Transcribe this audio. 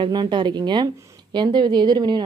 ப்ரெக்னெண்ட்டாக இருக்கீங்க, எந்த வித எதிர்வினையும்.